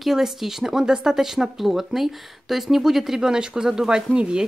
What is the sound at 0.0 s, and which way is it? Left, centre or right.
Speech, centre.